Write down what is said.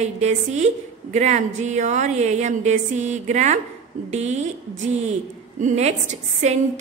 Decigram, GRAM, decigram, DG. Next.